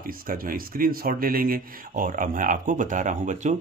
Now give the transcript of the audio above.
इसका जो है स्क्रीनशॉट ले लेंगे। और अब मैं आपको बता रहा हूं बच्चों।